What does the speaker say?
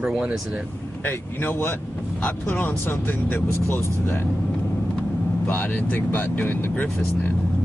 One incident. Hey, you know what? I put on something that was close to that, but I didn't think about doing the Griffiths now.